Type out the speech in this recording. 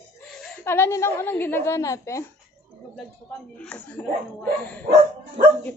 Kala nila kung anong ginagawa natin. Nag-vlog po kami. Tapos bigla kinuha.